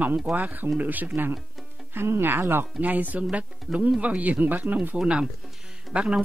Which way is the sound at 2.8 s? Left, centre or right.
Right.